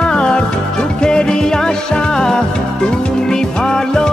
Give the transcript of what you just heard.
সুখেরই আশা, তুমি ভালো।